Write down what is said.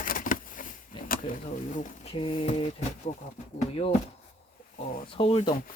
네, 그래서 이렇게 될 것 같고요. 서울덩크.